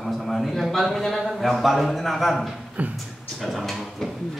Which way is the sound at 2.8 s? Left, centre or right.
Right.